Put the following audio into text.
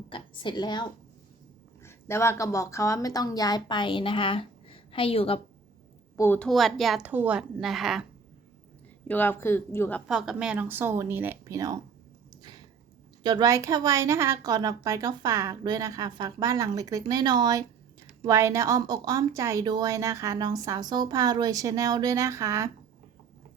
เสร็จแล้ว แต่ว่าก็บอกเขาว่าไม่ต้องย้ายไปนะคะ ให้อยู่กับ ปู่ทวดย่าทวดนะคะ อยู่กับพ่อกับแม่น้องโซ่นี่แหละพี่น้อง จดไว้แค่ไว้นะคะ ก่อนออกไปก็ฝากด้วยนะคะ ฝากบ้านหลังเล็กๆน้อยๆไว้นะอ้อมอกอ้อมใจด้วยนะคะ น้องสาวโซ่พารวย Channel ด้วยนะคะ